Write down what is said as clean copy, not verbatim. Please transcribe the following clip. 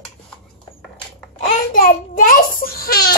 And this.